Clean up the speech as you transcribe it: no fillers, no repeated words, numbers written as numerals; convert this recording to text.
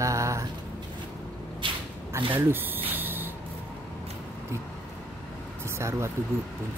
Andalus di Cisarua Tugu.